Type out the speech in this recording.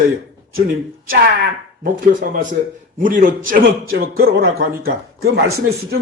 주님 쫙 목표 삼아서 무리로 쩌벅쩌벅 걸어오라고 하니까 그 말씀에 수종.